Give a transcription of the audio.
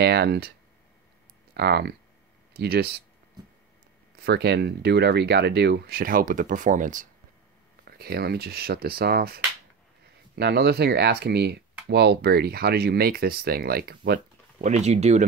And you just freaking do whatever you got to do. Should help with the performance. Okay, let me just shut this off. Now, another thing you're asking me, well, Brady, how did you make this thing? Like, what did you do to